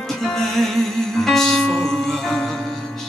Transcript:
Place for us.